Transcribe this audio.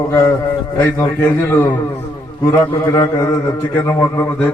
ఒక 500 కేజీలు కూరాకు గిరాకు chicken mutton.